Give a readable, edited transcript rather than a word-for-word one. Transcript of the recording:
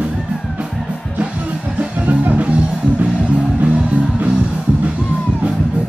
Chakalaka, chakalaka.